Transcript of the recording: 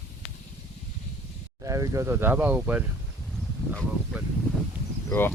આવી ગયો તો ધાબા ઉપર, ધાબા ઉપર જો.